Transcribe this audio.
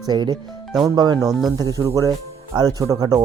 সাইডে, তেমনভাবে নন্দন থেকে শুরু করে আরও ছোটোখাটো।